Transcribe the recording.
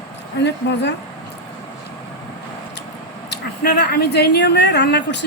অনেক মজা। আপনারা আমি যেই নিয়মে রান্না করছি।